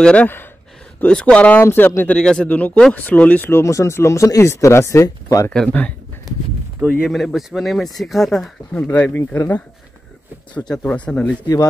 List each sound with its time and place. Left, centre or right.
0.0 s speech: centre
1.6 s speech: left
2.1 s speech: centre; by 5.5 s left
5.5 s speech: centre
6.9 s speech: centre
8.7 s speech: left
10.9 s speech: centre